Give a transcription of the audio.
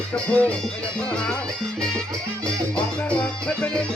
ชมพูขยับเข้าหา ออกได้ออกเพชรไพลิน